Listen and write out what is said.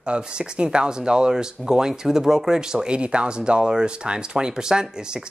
of $16,000 going to the brokerage. So $80,000 times 20% is